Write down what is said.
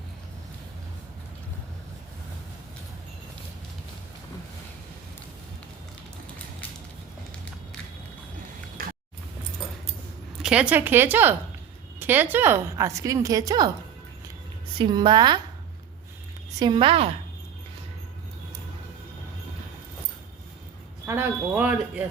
খেয়েছো? খেয়েছো? খেয়েছো? আইসক্রিম খেয়েছো? সিম্বা, সিম্বা, সারা ঘর।